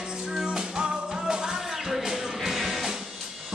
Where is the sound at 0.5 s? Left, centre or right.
Right.